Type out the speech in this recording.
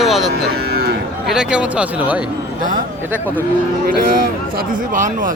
আপনার এটা কেমন চা ছিল ভাই? হ্যাঁ? এটা কত? এটা চাচ্ছি 52।